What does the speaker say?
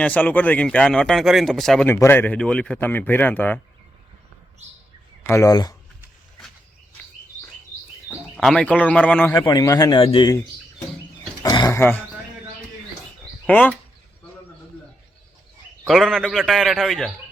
ચાલુ કરી દે, કેમ કે આને અટાણ કરીને તો પછી આ બધું ભરાઈ રહે. જો ઓલી ફેતા મેં ભર્યા હતા. હાલો હાલો, આમાંય કલર મારવાનો હે, પણ એમાં હે ને હજી. હા, હું કલરના ડબલા ટાયર હેઠ આવી જાય.